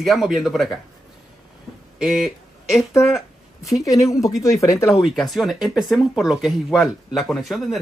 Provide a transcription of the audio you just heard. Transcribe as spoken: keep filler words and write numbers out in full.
Sigamos viendo por acá. Eh, esta, sí que vienen un poquito diferente las ubicaciones. Empecemos por lo que es igual. La conexión de energía.